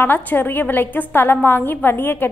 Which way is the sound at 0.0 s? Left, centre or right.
Left.